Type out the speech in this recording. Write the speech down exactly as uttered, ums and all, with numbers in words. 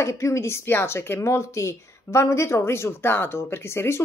Che più mi dispiace è che molti vanno dietro a un risultato, perché se il risultato